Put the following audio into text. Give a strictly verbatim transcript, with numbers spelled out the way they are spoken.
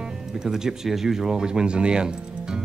Because the gypsy, as usual, always wins in the end.